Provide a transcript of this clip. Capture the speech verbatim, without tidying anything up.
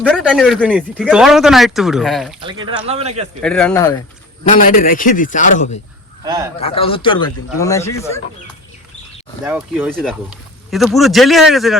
ধরে টানি বের করে নিয়েছি, ঠিক আছে? তোমার মতো নাইট তো পুরো। হ্যাঁ, এটা রান্না হবে। না না, এটা রেখে দিচ্ছি, আর হবে। হ্যাঁ, কাকা ধরতে পারবে একদিন, জীবন এসে গেছে। দেখো কি হয়েছে, দেখো। এ তো পুরো জেলি হয়ে গেছে।